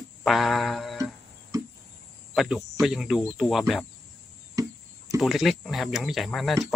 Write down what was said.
ปลา ดุกก็ยังดูตัวแบบ ตัวเล็กๆนะครับ ยังไม่ใหญ่มากน่าจะ